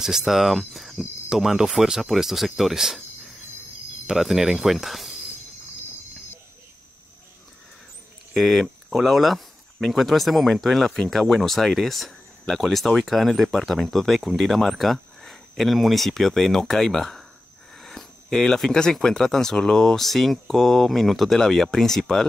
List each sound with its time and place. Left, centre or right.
0.0 s speech: centre
4.1 s speech: centre
8.3 s speech: centre
17.7 s a sound: centre
18.9 s speech: centre